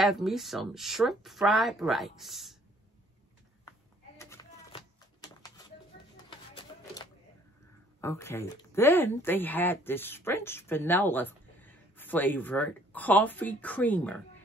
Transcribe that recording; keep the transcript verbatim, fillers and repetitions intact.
Have me some shrimp fried rice. Okay, then they had this French vanilla flavored coffee creamer.